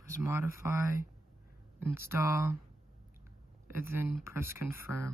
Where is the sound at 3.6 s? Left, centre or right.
Centre.